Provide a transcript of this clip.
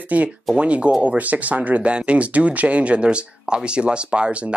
But when you go over 600, then things do change and there's obviously less buyers in